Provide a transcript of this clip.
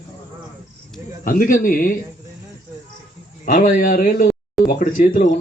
అందుకని 66 ఏళ్ళు ఒకటి చేతిలో.